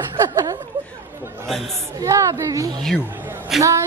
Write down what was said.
For once. Yeah, baby. You. Nah.